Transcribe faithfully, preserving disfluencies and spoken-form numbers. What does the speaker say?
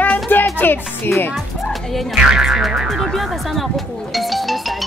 Take it. Ɛyɛ nyabotrɛ. Wode bi akasa na akoko esisiro saa.